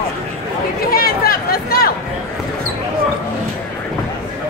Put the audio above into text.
Keep your hands up. Let's go.